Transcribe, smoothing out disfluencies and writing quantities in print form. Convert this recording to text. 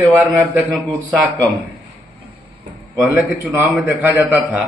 त्योहार में आप देख रहे हैं कि उत्साह कम है। पहले के चुनाव में देखा जाता था।